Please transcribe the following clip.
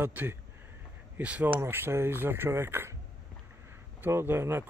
I sve ono što je iza čoveka. To da je neko